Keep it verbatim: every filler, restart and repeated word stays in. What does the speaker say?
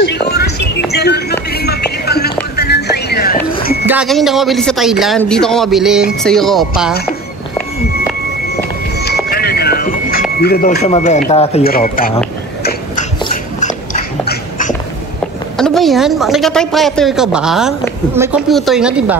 Siguro si Gerald mabiling mabili pag nagpunta ng Thailand. Gaga, hindi ako mabili sa Thailand. Dito ako mabili sa Europa. Ano daw? Dito daw siya mabenta sa Europa. Ano ba yan? Nagka-typewriter ka ba? May computer na, di ba?